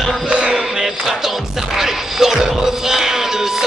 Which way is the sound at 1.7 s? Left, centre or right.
Centre.